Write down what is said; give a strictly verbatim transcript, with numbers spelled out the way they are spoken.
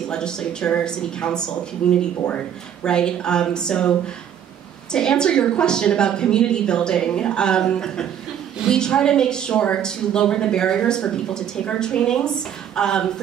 Legislature, city council, community board, right? Um, so to answer your question about community building, um, we try to make sure to lower the barriers for people to take our trainings, um, for